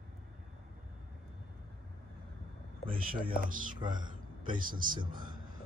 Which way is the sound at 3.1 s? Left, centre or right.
Right.